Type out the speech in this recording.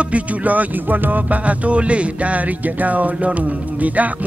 Tóbi jùlọ, ìwọ lọ́ba tó lè dárí jẹ̀dá. Ọlọ́run mi, dákun.